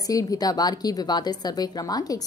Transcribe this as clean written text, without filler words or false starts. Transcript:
तहसील भीताबार की विवादित सर्वे क्रमांक